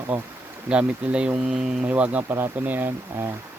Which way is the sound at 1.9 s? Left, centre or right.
Centre.